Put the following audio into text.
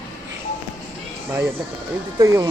Bayad na po. Dito yung